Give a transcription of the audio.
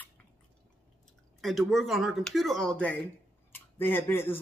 And to work on her computer all day, they had been at this